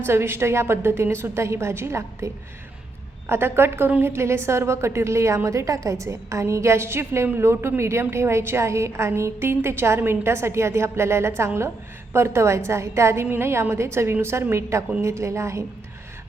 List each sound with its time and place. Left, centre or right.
0.0 s a woman's voice: right